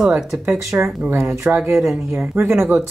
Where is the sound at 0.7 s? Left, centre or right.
Right.